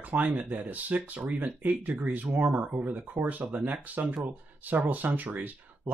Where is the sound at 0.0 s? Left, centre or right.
Right.